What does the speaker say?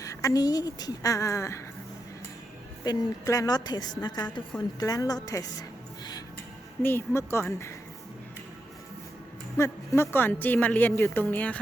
อันนี้ที่เป็น Grand Lotus นะคะทุกคน Grand Lotus นี่เมื่อก่อนจีมาเรียนอยู่ตรงเนี้ยค่ะ